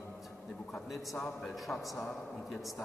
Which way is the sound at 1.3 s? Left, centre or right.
Centre.